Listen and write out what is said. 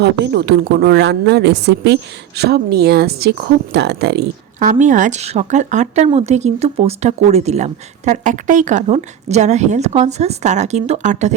হবে নতুন কোনো রান্নার রেসিপি সব নিয়ে আসছি খুব তাড়াতাড়ি। আমি আজ সকাল 8টার মধ্যে কিন্তু পোস্টটা করে দিলাম। তার একটাই কারণ, যারা হেলথ কনসাস তারা কিন্তু 8টা।